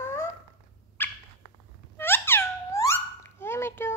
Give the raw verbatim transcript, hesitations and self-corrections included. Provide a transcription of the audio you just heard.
Hey Mithu.